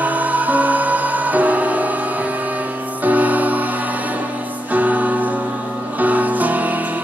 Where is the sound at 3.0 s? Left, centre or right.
Right.